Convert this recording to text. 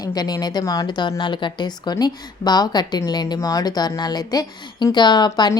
ఇంకా నేనైతే మామిడి తోరణాలు కట్టేసుకొని బాగా కట్టినలేండి మామిడి తోరణాలు అయితే. ఇంకా పని.